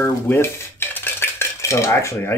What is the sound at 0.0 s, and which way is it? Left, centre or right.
Dishes, left.